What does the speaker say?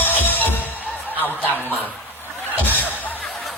เอาตังค์มา